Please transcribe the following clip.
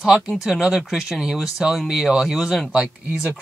Talking to another Christian, he was telling me, he wasn't like, he's a